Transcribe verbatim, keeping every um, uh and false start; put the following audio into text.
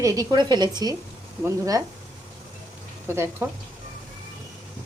Ready করে ফেলেছি বন্ধুরা, তো দেখো।